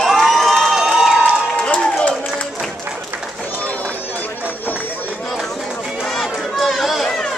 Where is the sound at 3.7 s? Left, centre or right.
Left.